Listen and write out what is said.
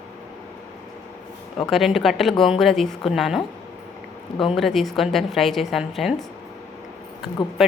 ఒక 2 కట్టలు గోంగూర తీసుకున్నాను. గోంగూర తీసుకొని దాన్ని ఫ్రై చేశాను ఫ్రెండ్స్. గుప్పెడు.